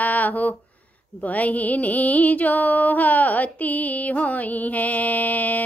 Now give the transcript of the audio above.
हो बहिनी जो हती होई है।